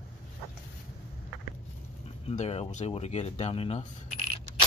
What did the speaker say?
There, I was able to get it down enough.